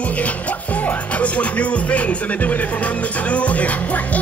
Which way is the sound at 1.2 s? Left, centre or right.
Left.